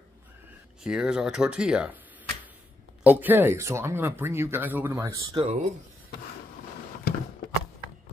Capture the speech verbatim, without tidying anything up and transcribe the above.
Here's our tortilla. Okay, so I'm gonna bring you guys over to my stove.